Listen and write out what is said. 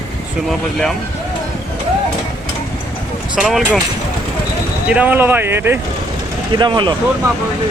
সুরমা ফজলি আম। সালাম আলাইকুম, কী দাম হলো ভাই এটি? কী দাম হলো?